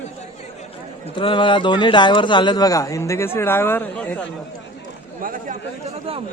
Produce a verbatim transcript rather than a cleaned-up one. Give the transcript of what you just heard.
मित्रांनो बघा, दोन्ही ड्रायव्हर चाललेत बघा, हिंदकेसरी ड्रायव्हर एक.